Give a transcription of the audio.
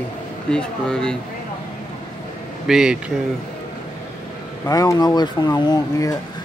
He's pretty big too. But I don't know which one I want yet.